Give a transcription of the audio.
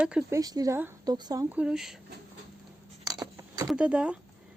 45 lira 90 kuruş. Burada da